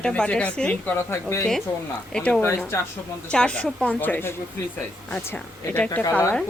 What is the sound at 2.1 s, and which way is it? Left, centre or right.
A woman's voice, centre.